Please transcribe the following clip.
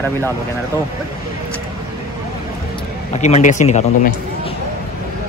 भी लाल हो गया मेरा तो। बाकी मंडी का सीन दिखाता हूँ तुम्हें।